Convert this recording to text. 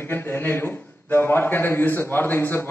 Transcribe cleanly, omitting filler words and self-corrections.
Then view the what kind of user, what the user.